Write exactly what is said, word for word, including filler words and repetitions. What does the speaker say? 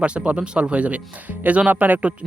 Percent problem solve হয়ে যাবে। এজন্য আপনারা একটু।